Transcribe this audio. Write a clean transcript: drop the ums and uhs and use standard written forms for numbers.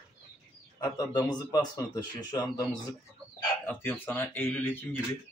Hatta damızlık vasfını taşıyor. Şu an damızlık atıyorum sana Eylül-Ekim gibi.